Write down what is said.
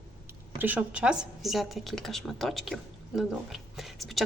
Прийшов час взяти кілька шматочків. Ну добре. Спочатку.